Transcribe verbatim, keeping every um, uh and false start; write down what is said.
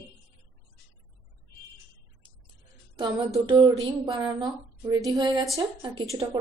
তো আমার দুটো রিং বানানো রেডি হয়ে গেছে, আর কিছুটা।